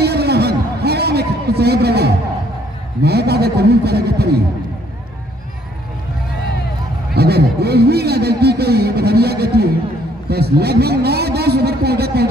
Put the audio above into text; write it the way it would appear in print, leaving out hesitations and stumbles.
रहन हवा में सहत रहा मौका के कबूल करे के पड़ी। अगर यही ना गलती करी बधरिया के टीम तो लगभग 9-10 ओवर पहुंचत।